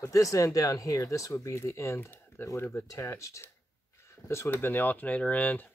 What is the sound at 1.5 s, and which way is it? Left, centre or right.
Speech, left.